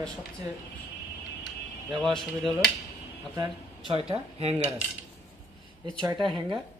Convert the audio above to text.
সবচেয়ে ব্যবহার সুবিধা হলো আপনার 6টা হ্যাঙ্গার আছে। এই 6টা হ্যাঙ্গার।